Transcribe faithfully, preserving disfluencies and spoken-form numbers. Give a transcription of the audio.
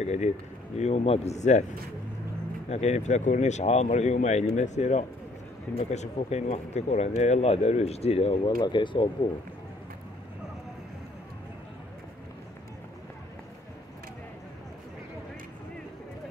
اكادير اليوم بزاف. كاين في la corniche عامر اليوم عيد المسيرة. كما كتشوفوا كاين واحد الديكور هنا يلاه داروه جديد، ها هو يلاه كيصوبوه.